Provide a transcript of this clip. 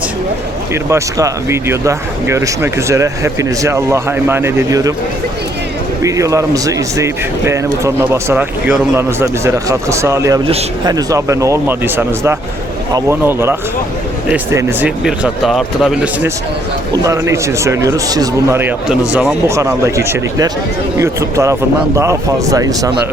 Bir başka videoda görüşmek üzere. Hepinizi Allah'a emanet ediyorum. Videolarımızı izleyip beğeni butonuna basarak yorumlarınızda bizlere katkı sağlayabilir. Henüz abone olmadıysanız da abone olarak desteğinizi bir kat daha artırabilirsiniz. Bunları ne için söylüyoruz? Siz bunları yaptığınız zaman bu kanaldaki içerikler YouTube tarafından daha fazla insana